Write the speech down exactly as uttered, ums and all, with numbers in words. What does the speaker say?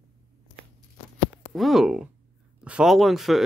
Whoa. The following footage.